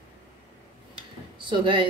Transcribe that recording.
So guys,